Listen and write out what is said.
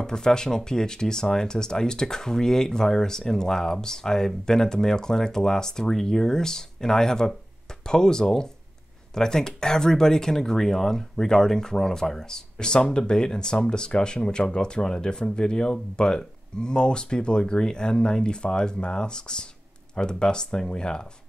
A professional PhD scientist. I used to create virus in labs. I've been at the Mayo Clinic the last 3 years, and I have a proposal that I think everybody can agree on regarding coronavirus. There's some debate and some discussion, which I'll go through on a different video, but most people agree N95 masks are the best thing we have.